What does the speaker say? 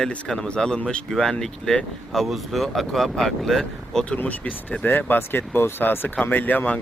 İskanımız alınmış, güvenlikli, havuzlu, aquaparklı, oturmuş bir sitede basketbol sahası, kamelya, mangal.